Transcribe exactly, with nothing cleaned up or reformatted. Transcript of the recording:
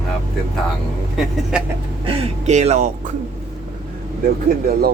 ครับเต็มถัง เกโลก เดี๋ยวขึ้นเดี๋ยวลง